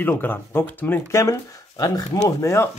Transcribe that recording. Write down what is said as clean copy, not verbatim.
كيلوغرام. Donc التمرين كامل غنخدموه هنايا.